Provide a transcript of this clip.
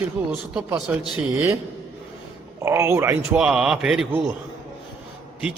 후 스토퍼 설치. 어우, 라인 좋아. Very good.